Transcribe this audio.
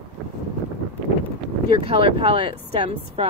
Your color palette stems from